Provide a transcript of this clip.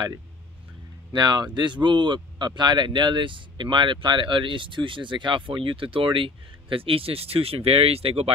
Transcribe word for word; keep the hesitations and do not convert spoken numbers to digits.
Now, this rule applied at Nellis. It might apply to other institutions, the California Youth Authority, because each institution varies. They go by